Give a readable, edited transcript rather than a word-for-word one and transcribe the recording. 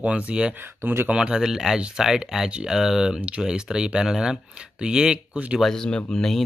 कौन सी है, तो मुझे command side as जो है इस तरह ये पैनल है ना, तो ये कुछ डिवाइसेस में नहीं।